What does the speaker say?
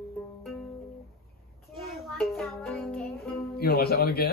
Can I watch that one again? You want to watch that one again?